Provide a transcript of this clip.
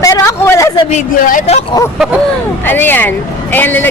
Pero ako wala sa video. Ito ako. Ano yan? Ayan, lalagyan.